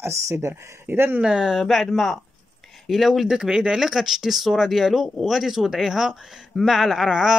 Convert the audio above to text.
السدر. إذا بعد ما الا ولدك بعيد عليك غتشدي الصورة ديالو وغادي توضعيها مع العرعار.